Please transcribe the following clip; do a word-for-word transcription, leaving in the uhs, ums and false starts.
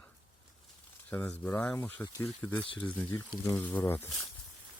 Ще не збираємо, ще тільки десь через недільку будемо збирати.